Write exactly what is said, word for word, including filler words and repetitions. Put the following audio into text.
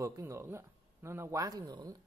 Vượt cái ngưỡng á, nó nó quá cái ngưỡng.